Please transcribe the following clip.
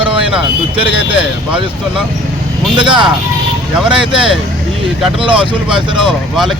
తీవ్రమైన దుశ్చర్యగా అయితే భావిస్తున్నాం. ముందుగా ఎవరైతే ఈ ఘటనలో అసూలు బాసారో వాళ్ళకి.